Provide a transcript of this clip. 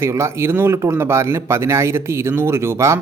200 litre കൊള്ളുന്ന ബാരലിന് 10,200 രൂപ.